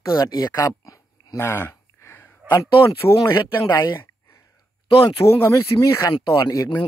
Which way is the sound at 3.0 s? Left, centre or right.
Left.